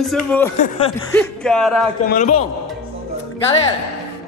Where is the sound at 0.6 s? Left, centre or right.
Centre.